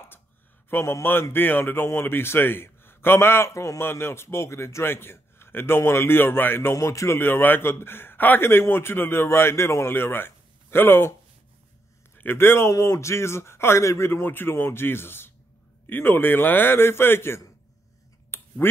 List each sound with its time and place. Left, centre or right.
0.7 s a man's voice: left
6.7 s speech: left
7.2 s a man's voice: left
12.2 s a man's voice: left
12.7 s a man's voice: left
18.6 s speech: left